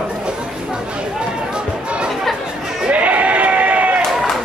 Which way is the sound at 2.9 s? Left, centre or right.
Right.